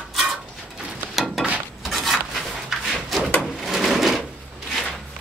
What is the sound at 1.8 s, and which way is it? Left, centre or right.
Drawer open or close, centre.